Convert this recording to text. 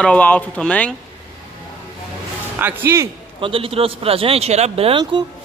Farol alto também. Aqui, quando ele trouxe pra gente, era branco.